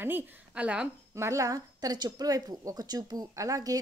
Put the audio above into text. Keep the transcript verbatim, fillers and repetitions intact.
అని అలా మరలా తన చెప్పుల వైపు ఒక చూపు, అలాగే.